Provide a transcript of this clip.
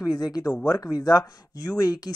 वीज़े की, तो work visa UAE की।